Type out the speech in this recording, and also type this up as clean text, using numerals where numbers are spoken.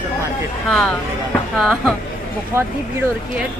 हाँ, बहुत ही भीड़ हो रखी है।